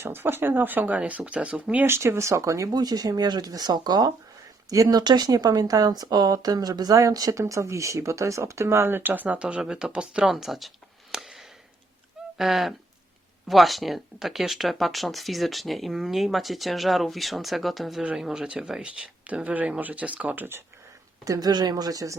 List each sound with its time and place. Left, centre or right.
0.0 s speech: right; by 1.8 s centre
1.8 s speech: right
4.7 s speech: right; by 10.3 s centre
10.3 s speech: centre
11.1 s a sound: centre
12.4 s speech: centre
19.3 s speech: right
21.2 s speech: right